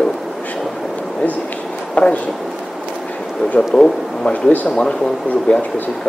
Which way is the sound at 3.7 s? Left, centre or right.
Left.